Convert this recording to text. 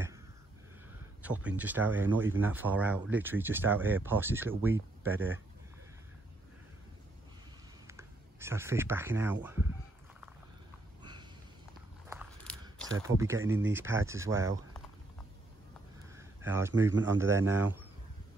Topping just out here, not even that far out, literally just out here past this little weed bed here. It's had fish backing out. So they're probably getting in these pads as well. There's movement under there now.